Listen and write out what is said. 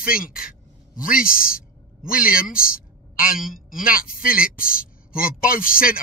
Think Rhys Williams and Nat Phillips, who are both centre.